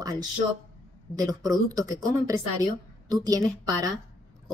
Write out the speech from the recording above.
Al shop de los productos que como empresario tú tienes para